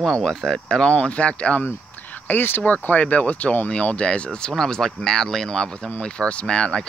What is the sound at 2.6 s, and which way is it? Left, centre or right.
Speech, left.